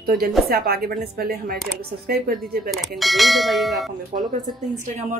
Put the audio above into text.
तो जल्दी से आप आगे बढ़ने से पहले हमारे चैनल को सब्सक्राइब कर दीजिए, बेल आइकन को जरूर दबाइएगा। आप हमें फॉलो कर सकते हैं इंस्टाग्राम और